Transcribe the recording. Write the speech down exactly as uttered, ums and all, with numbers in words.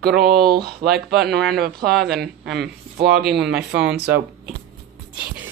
Good old like button, round of applause, and I'm vlogging with my phone, so.